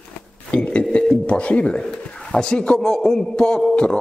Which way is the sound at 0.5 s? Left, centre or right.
Left.